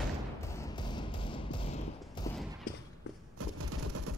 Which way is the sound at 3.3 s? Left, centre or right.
Right.